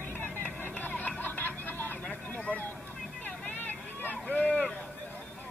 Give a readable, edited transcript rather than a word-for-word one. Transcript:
Mac, come on, buddy. 1, 2.